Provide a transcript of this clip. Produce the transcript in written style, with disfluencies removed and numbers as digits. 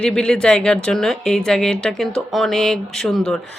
নিরিবিলি জায়গার জন্য এই জায়গাটা কিন্তু অনেক সুন্দর।